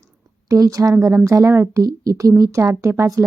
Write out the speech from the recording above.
तेल छान गरम झाल्यावरती इथे मी 4 ते 5.